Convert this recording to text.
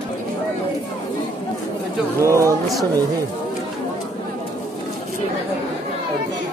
Zaw nasa mai hei.